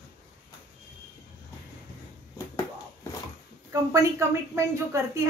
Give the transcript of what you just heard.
Company commitment जो करती है।